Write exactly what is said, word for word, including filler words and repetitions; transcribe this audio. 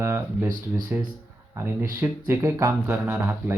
Best विशेस आणि निश्चित जे काही काम करणार आहात.